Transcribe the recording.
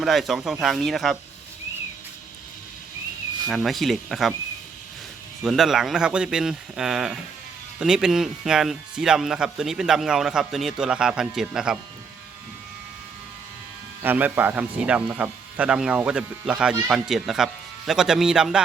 มาได้ 2 ช่องทางนี้นะครับ งานไม้ขี้เหล็กนะครับ ส่วนด้านหลังนะครับก็จะเป็น ตัวนี้เป็นงานสีดำนะครับ ตัวนี้เป็นดำเงานะครับ ตัวนี้ตัวราคา1,700นะครับ งานไม้ป่าทำสีดำนะครับ ถ้าดำเงาก็จะราคาอยู่1,700นะครับ แล้วก็จะมีดำด้าน